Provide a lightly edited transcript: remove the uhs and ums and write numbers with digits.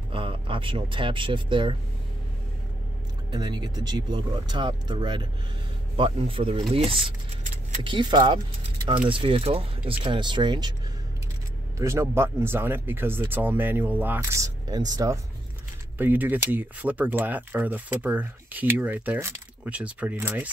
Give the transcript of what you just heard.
Optional tap shift there. And then you get the Jeep logo up top, the red button for the release. The key fob on this vehicle is kind of strange. There's no buttons on it because it's all manual locks and stuff. But you do get the flipper glass or the flipper key right there, which is pretty nice.